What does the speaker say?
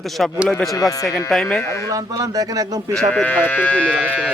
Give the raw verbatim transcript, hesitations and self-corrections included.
সবগুলোই বেশিরভাগ সেকেন্ড টাইমে। আর উলান পালান দেখেন একদম পিসাপে ধার ফেলে।